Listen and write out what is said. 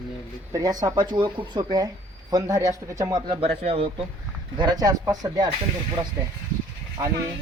तर ह्या सापाची ओळख खूप सोपी आहे. फनधारी असतो, त्याच्यामुळे आपल्याला बऱ्याच वेळा ओळखतो. घराच्या आसपास सध्या अडचण भरपूर असते आणि.